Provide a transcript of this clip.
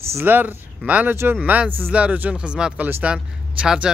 Sizlar men uchun, men sizlar uchun xizmat qilishdan charchamayman.